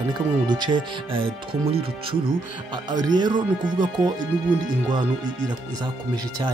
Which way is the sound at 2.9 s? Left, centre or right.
Centre.